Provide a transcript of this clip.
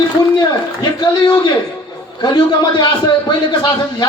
पुण्य हे कलियुग आहे. कलियुगामध्ये असं आहे, पहिले कसं असायचं ह्या.